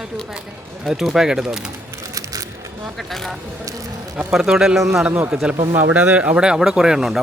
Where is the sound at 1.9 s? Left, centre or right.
Right.